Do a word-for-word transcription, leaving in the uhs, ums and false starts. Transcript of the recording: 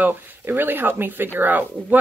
It really helped me figure out what